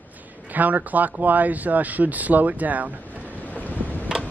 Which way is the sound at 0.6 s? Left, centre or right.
Right.